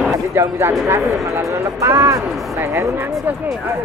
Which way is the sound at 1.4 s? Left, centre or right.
Right.